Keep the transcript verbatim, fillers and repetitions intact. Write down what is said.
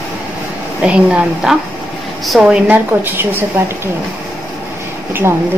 లెహెంగా అంతా. సో ఇన్నర్కి వచ్చి చూసేపాటికి ఇట్లా ఉంది.